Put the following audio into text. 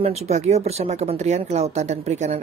Subagio bersama Kementerian Kelautan dan Perikanan.